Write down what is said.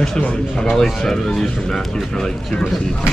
I bought like 7 of these from Matthew for like $2 each.